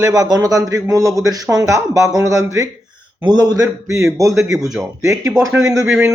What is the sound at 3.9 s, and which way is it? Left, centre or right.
A man's voice, right.